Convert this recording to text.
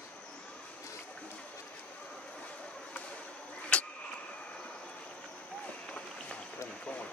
ត្រឹមក។